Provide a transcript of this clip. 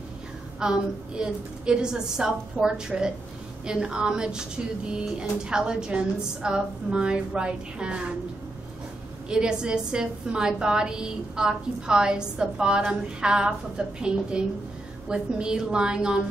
It is a self-portrait in homage to the intelligence of my right hand. It is as if my body occupies the bottom half of the painting, with me lying on